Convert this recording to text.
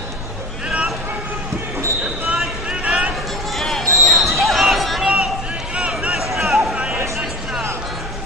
Get up. You're fine. Clear that. There you go. Nice job, Cheyenne. Nice job.